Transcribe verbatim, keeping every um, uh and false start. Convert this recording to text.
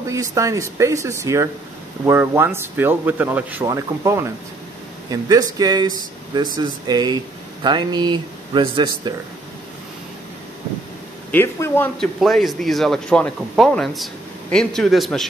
These tiny spaces here were once filled with an electronic component. In this case, this is a tiny resistor. If we want to place these electronic components into this machine,